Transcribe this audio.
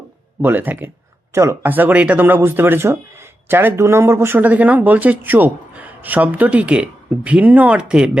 বলে থাকে। চলো, আশা করি এটা তোমরা বুঝতে পেরেছো। 4-এর 2 নম্বর প্রশ্নটা দেখে নাও। বলছে চোখ শব্দটিকে ভিন্ন অর্থে।